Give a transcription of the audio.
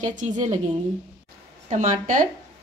क्या चीज़ें लगेंगी। टमाटर,